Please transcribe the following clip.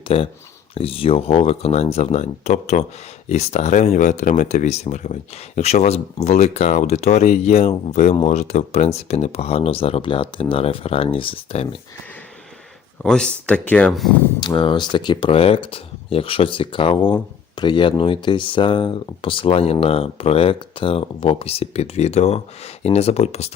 З його виконань завдань. Тобто із 100 гривень ви отримаєте 8 гривень. Якщо у вас велика аудиторія є, ви можете, в принципі, непогано заробляти на реферальній системі. Ось такий проект. Якщо цікаво, приєднуйтеся. Посилання на проект в описі під відео. І не забудь поставити.